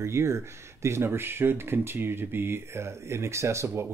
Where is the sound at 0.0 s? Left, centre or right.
Right.